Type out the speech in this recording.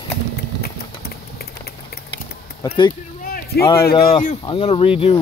I think, all right, I'm gonna redo